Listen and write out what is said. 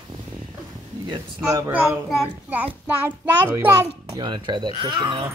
You get slobber all over. Oh, you want to try that, Christian, now?